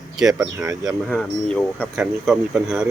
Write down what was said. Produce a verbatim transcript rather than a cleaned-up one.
แก้ปัญหายามาฮ่ามีโอครับคันนี้ก็มีปัญหา